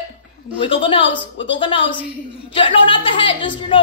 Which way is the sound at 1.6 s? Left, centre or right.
Centre.